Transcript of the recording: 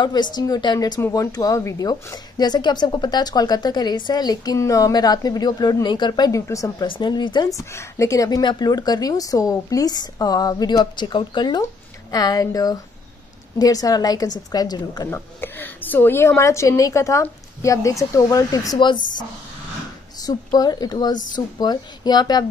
Wasting your time, let's move on to our video. जैसा कि आप सबको पता है आज कोलकाता का रेस है, लेकिन मैं रात में वीडियो अपलोड नहीं कर पाई due to some personal reasons, लेकिन अभी मैं अपलोड कर रही हूँ। So please video आप चेकआउट कर लो एंड ढेर सारा like and subscribe जरूर करना। सो ये हमारा चेन्नई का था, ये आप देख सकते हो। Overall tips was super, it was super. यहाँ पे आप